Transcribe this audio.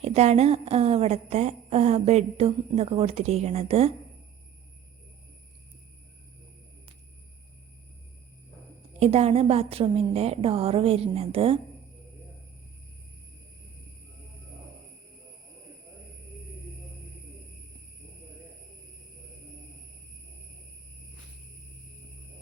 ഇതാണ് ഇവിടുത്തെ ബെഡും ഇതൊക്കെ കൊടുത്തിരിക്കണത്. ഇതാണ് ബാത്റൂമിന്റെ ഡോറ് വരുന്നത്.